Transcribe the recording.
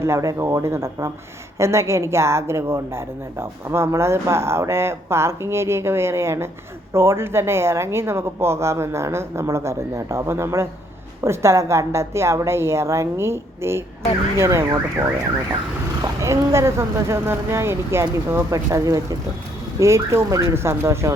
അവിടെയൊക്കെ ഓടി നടക്കണം എന്നൊക്കെ എനിക്ക് ആഗ്രഹമുണ്ടായിരുന്നു കേട്ടോ. അപ്പോൾ നമ്മളത് അവിടെ പാർക്കിംഗ് ഏരിയയൊക്കെ വേറെയാണ്, റോഡിൽ തന്നെ ഇറങ്ങി നമുക്ക് പോകാമെന്നാണ് നമ്മൾ കരുതുന്നത് കേട്ടോ. അപ്പോൾ നമ്മൾ ഒരു സ്ഥലം കണ്ടെത്തി അവിടെ ഇറങ്ങി ഇങ്ങനെ അങ്ങോട്ട് പോവുകയാണ് കേട്ടോ. ഭയങ്കര സന്തോഷമെന്ന് പറഞ്ഞാൽ എനിക്ക് അനുഭവപ്പെട്ടത് വെച്ചിട്ട് ഏറ്റവും വലിയൊരു സന്തോഷം.